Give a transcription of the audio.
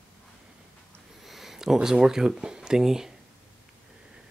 Oh, there's a workout thingy.